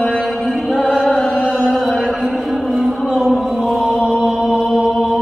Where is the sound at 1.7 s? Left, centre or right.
Centre.